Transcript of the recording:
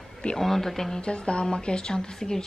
Bir onu da deneyeceğiz. Daha makyaj çantası girecek.